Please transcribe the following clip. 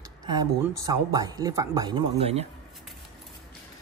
2 4 6 7 lên vạn 7 nha mọi người nhé.